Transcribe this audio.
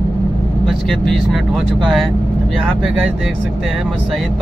बज के 20 मिनट हो चुका है। अब यहाँ पे गाइस देख सकते हैं मैं शहीद।